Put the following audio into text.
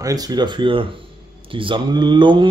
Eins wieder für die Sammlung.